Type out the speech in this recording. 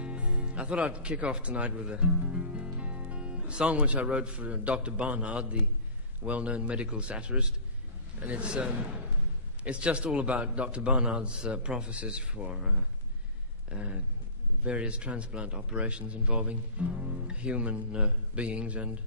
I thought I'd kick off tonight with a song which I wrote for Dr. Barnard, the well-known medical satirist, and it's just all about Dr. Barnard's prophecies for various transplant operations involving human beings and